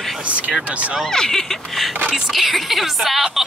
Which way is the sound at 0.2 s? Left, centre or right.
Right.